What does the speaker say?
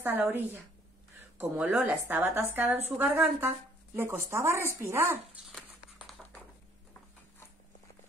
Hasta la orilla. Como Lola estaba atascada en su garganta, le costaba respirar.